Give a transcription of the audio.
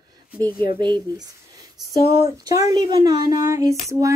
Bigger babies. So Charlie Banana is one.